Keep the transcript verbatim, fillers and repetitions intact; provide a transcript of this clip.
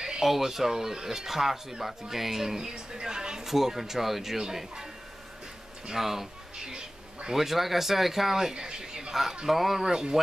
Obito is possibly about to gain full control of Jubi. Um, which, like I said, kind of like, I, the only way.